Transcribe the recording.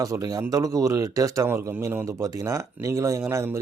சொல்கிறீங்க, அந்தளவுக்கு ஒரு டேஸ்ட்டாகவும் இருக்கும் மீன் வந்து பார்த்தீங்கன்னா. நீங்களும் எங்கன்னா இது மாதிரி.